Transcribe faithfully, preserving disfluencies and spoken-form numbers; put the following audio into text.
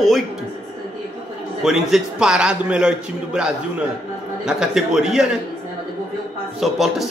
oito. O Corinthians é disparado o melhor time do Brasil na, na categoria, né? O São Paulo tá